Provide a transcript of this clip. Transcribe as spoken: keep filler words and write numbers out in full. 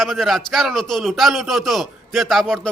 मध्ये राजकारण होतो, लुटालूट होतो, ते ताबडतोब.